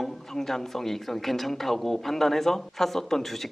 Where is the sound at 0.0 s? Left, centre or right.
Centre.